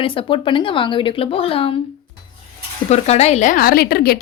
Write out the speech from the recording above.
பண்ணி சப்போர்ட் பண்ணுங்கள். வாங்க வீடியோக்குள்ளே போகலாம். இப்போ ஒரு கடாயில் 1/2 லிட்டர் கெட்டி.